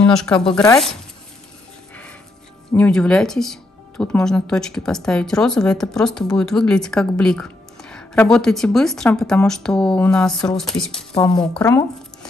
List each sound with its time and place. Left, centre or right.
0.1 s speech: centre
2.7 s speech: centre